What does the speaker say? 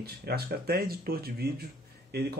Eu acho que até editor de vídeo ele